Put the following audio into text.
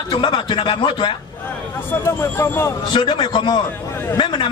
Tumba bato na bamoto ya Sodome et Gomorrhe. Même na.